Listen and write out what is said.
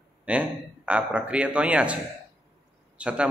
હે, આ પ્રક્રિયા તો અહીંયા છે, છતાં.